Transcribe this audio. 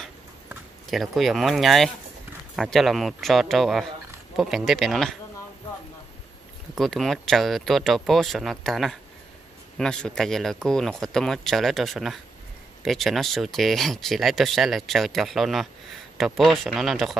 Chỉ là cô giờ muốn nhai à cho là một trò trâu à bố bên đây bên nó nè cô tôi muốn chờ tôi trâu bố số nó ta nè nó số ta giờ là cô nó khó tôi muốn chờ lấy trâu số nó bây giờ nó số chỉ lấy tôi sẽ là chờ cho lâu nó trâu bố số nó cho.